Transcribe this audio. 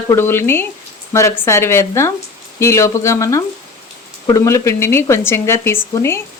కుడుములని మరొకసారి వేద్దాం. ఈ లోపుగా మనం కుడుముల పిండిని కొంచెంగా తీసుకుని.